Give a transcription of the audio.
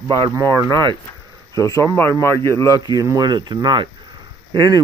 by tomorrow night. So somebody might get lucky and win it tonight. Anyway.